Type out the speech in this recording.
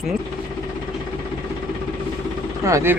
Ha,